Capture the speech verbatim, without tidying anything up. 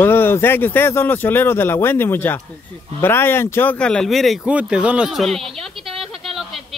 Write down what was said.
O sea que ustedes son los choleros de la Wendy, mucha. Brian, Choca, la Elvira y Jute son los choleros. Yo aquí te voy a sacar lo que te